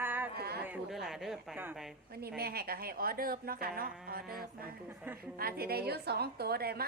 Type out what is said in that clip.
ธุ สาธุเด้อล่ะเด้อ ไป ไป วันนี้แม่ให้ก็ให้ออเดิร์ฟเนาะค่ะเนาะ ออเดิร์ฟมา สาธุ สาธุ อาจสิได้อยู่สองตัว ได้มา